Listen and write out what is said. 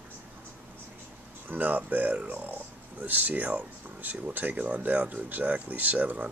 Not bad at all. Let's see, we'll take it on down to exactly 700.